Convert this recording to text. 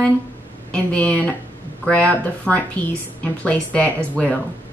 And then grab the front piece and place that as well.